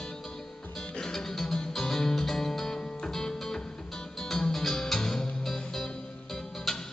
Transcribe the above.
(no speech)